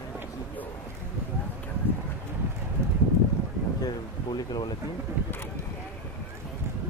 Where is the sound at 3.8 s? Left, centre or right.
Left.